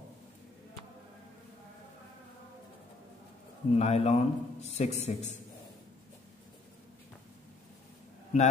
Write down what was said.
nylon 66।